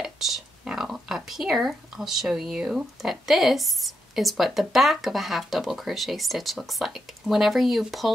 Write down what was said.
Now up here, I'll show you that this is what the back of a half double crochet stitch looks like. Whenever you pull